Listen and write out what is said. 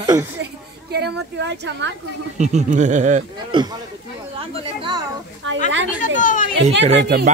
Quiere motivar al chamaco. Ayudándole. Ayudándote. Sí, pero esta